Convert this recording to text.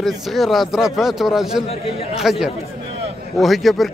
الصغير ظرافات وراجل خير وهي.